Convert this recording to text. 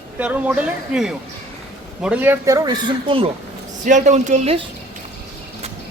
13 মডেলের Premio, model ইয়ার 13, registration 15, সিরিয়ালটা 39।